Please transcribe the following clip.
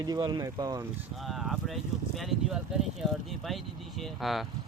દિવાલમાં પાવાનું છે. હા, આપણે હજુ પહેલી દિવાલ કરી છે, અડધી પાઈ દીધી છે. હા.